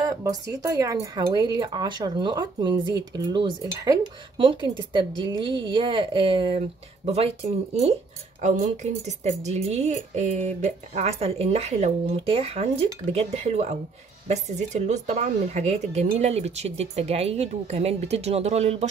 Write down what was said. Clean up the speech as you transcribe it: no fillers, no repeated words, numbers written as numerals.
بسيطة، يعني حوالي 10 نقط من زيت اللوز الحلو. ممكن تستبدليه يا بفيتامين اي، أو ممكن تستبدليه بعسل النحل لو متاح عندك، بجد حلو قوي. بس زيت اللوز طبعا من الحاجات الجميلة اللي بتشد التجاعيد وكمان بتدي نضاره للبشره.